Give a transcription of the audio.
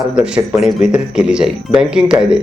पारदर्शकपणे वितरित केली जाईल. बँकिंग कायदे.